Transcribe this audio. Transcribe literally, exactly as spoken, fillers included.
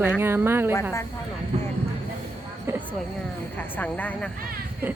วยงามมากเลยค่ะ วัดบ้านพ่อหนองแคน สวยงามค่ะ สั่งได้นะคะ